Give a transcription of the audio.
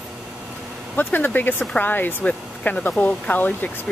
What's been the biggest surprise with kind of the whole college experience?